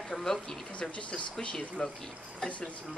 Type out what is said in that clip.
Or Mochi because they're just as squishy as Mochi. This is